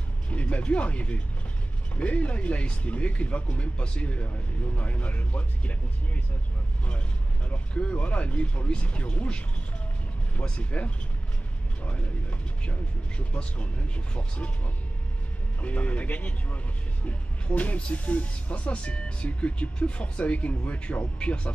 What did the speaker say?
Il m'a vu arriver. Mais là, il a estimé qu'il va quand même passer, il n'en a rien à Le problème, c'est qu'il a continué ça, tu vois. Ouais. Alors que, voilà, lui, pour lui, c'était rouge. Moi, c'est vert. Ouais, là, il a dit, tiens, je passe quand même, j'ai forcé, tu vois. Alors, t'as rien à gagner, tu vois, quand tu fais ça. Le problème, c'est que c'est pas ça, c'est que tu peux forcer avec une voiture. Au pire, ça.